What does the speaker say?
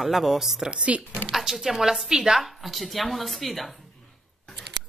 La vostra. Sì. Accettiamo la sfida? Accettiamo la sfida.